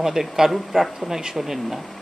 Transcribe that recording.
আমাদের কারুর প্রার্থনাই শোনেন না।